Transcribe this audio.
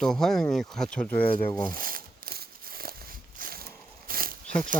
또 화형이 갖춰줘야 되고 색상.